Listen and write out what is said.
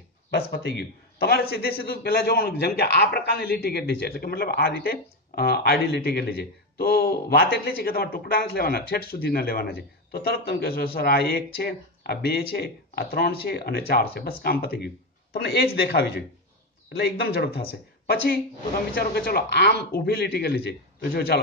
બસ પતી ગયું. તમારે સીધે સીધું પહેલા જોવાનું, જેમ કે આ પ્રકારની લીટી કેટલી છે, એટલે કે મતલબ આ રીતે આડી લીટી કેટલી છે. તો વાત એટલી છે કે તમારે ટુકડા નથી લેવાના, ઠેઠ સુધીના લેવાના છે. તો તરત તમે કહેશો સર આ 1 છે, આ 2 છે, આ 3 છે અને 4 છે, બસ કામ પતી ગયું. તમને એ જ દેખાવી જોઈએ, એટલે એકદમ ઝડપ થશે. પછી તો તમે વિચારો કે ચલો આમ ઊભી લીટી કેટલી છે, તો જો ચાલો.